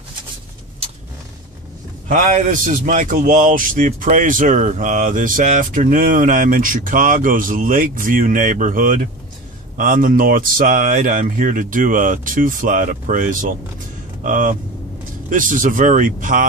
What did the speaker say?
Hi, this is Michael Walsh, the appraiser. This afternoon, I'm in Chicago's Lakeview neighborhood on the north side. I'm here to do a two-flat appraisal. This is a very